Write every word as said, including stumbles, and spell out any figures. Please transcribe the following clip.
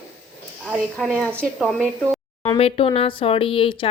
আর এখানে আছে tomato. Tomato না, সরি, এই।